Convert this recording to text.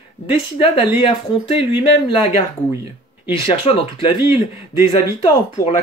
décida d'aller affronter lui-même la gargouille. Il chercha dans toute la ville des habitants pour la